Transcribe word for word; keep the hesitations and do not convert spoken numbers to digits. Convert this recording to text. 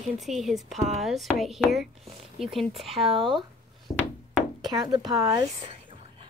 You can see his paws right here. You can tell. Count the paws.